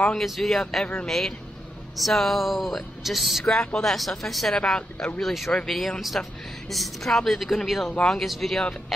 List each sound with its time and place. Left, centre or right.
0.1 s speech: centre
3.4 s speech: centre
4.6 s speech: centre
5.2 s speech: centre